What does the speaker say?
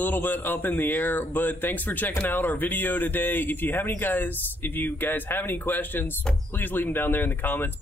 A little bit up in the air, but thanks for checking out our video today. If you guys have any questions, please leave them down there in the comments.